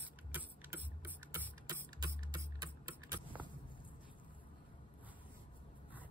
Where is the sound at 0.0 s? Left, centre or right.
Centre.